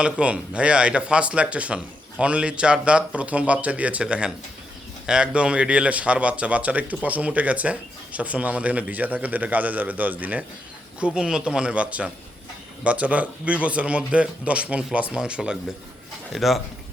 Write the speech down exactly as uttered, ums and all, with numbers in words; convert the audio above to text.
আলাইকুম ভাইয়া, এটা first lactation, only চার দাঁত, প্রথম বাচ্চা দিয়েছে। দেখেন, একদম এডিএল এর সার বাচ্চা। বাচ্চাটা একটু পশম উঠে গেছে, সবসময় আমাদের এখানে ভিজা থাকে তো এটা গাজা যাবে দশ দিনে। খুব উন্নত মানের বাচ্চা। বাচ্চাটা দুই বছরের মধ্যে দশ মন প্লাস মাংস লাগবে এটা।